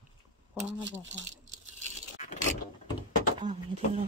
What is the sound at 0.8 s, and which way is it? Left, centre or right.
Speech, right.